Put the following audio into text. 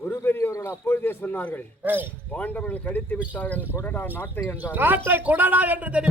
குரு பெரியவர்கள் அப்பொழுதே சொன்னார்கள், பாண்டவர்கள் கடித்து விட்டார்கள் கொடடா நாட்டை என்றார். நாட்டை கொடடா என்று.